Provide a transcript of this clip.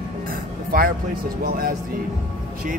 The fireplace as well as the shade.